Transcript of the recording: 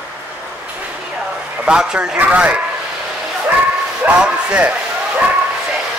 About turn to your right. Halt and sit. Sit.